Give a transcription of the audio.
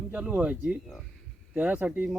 चालू व्हायची. त्यासाठी.